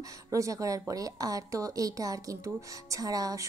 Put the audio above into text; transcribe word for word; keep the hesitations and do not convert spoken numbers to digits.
রোজা করার পরে আর তো এইটা আর কিন্তু ছাড়া।